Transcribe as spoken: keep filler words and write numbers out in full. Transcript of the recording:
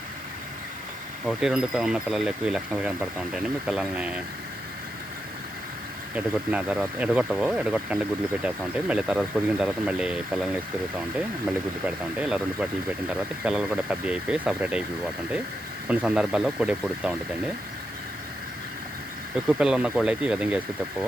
ఒకటి రెండు ఉన్న పిల్లలు ఎక్కువ ఈ లక్షణాలు కనపడుతూ ఉంటాయండి. మీ పిల్లల్ని ఎడగొట్టిన తర్వాత ఎడగొట్టవు, ఎడగొట్టకుండా గుడ్లు పెట్టేస్తూ ఉంటాయి. మళ్ళీ తర్వాత పొదిగిన తర్వాత మళ్ళీ పిల్లల్ని వేసి తిరుగుతూ ఉంటాయి, మళ్ళీ గుడ్లు పెడతా ఉంటాయి. ఇలా రెండు పట్లు పెట్టిన తర్వాత పిల్లలు కూడా పెద్ద అయిపోయి సపరేట్ అయిపోతుంటాయి. కొన్ని సందర్భాల్లో కోడే పుడుతూ ఉంటుందండి. ఎక్కువ పిల్లలు ఉన్న కోళ్ళు అయితే ఈ విధంగా వేసుకు తిప్పవు.